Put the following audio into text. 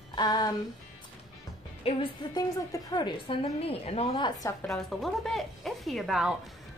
It was the things like the produce and the meat and all that stuff that I was a little bit iffy about.